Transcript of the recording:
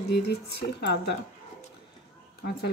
দিয়ে দিচ্ছি আদা, কাঁচা।